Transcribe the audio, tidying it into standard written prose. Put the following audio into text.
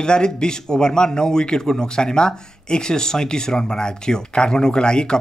निर्धारित 20 ओभरमा 9 विकेटको नोक्सानीमा 137 रन बनाएको थियो। काठमाडौँका लागि।